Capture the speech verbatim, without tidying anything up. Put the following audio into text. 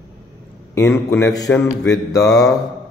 In connection with the.